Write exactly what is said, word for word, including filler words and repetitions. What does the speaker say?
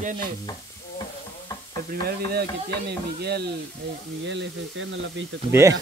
Tiene el primer video que tiene Miguel, eh, Miguel F C, no lo has visto. Bien.